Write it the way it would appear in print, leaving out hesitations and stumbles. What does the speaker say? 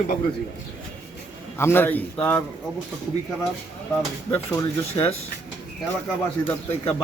আপনার কি? তার অবস্থা খুবই খারাপ, তার ব্যবসা বাণিজ্য শেষ, এলাকাবাসী তার থেকে।